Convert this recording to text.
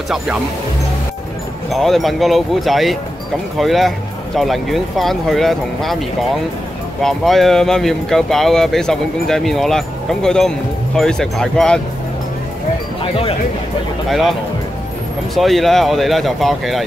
汁飲。嗱，我哋問個老虎仔，咁佢咧就寧願翻去咧同媽咪講，話唔哎呀，媽咪唔夠飽啊，俾10碗公仔麵我啦。咁佢都唔去食排骨。太多人。係咯。咁所以咧，我哋咧就翻屋企啦。